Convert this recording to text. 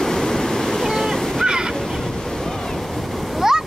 Look.